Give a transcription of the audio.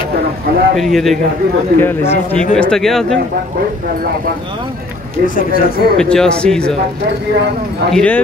फिर ये देखें, क्या हाल है जी, ठीक हो? इसका क्या आखते? 85,000। कीरे।